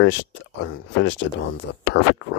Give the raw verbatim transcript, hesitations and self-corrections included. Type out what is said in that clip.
Finished, finished it on the perfect.